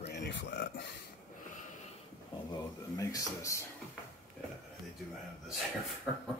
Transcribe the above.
Granny flat. Although that makes this, yeah, they do have this here for a